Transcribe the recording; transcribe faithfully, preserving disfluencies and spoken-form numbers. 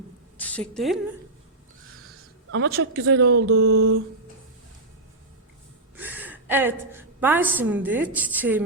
Çiçek değil mi? Ama çok güzel oldu. Evet, ben şimdi çiçeğimi